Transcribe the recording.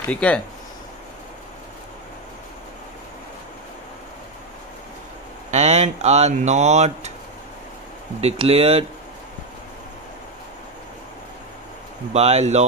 ठीक है, and are not declared by law.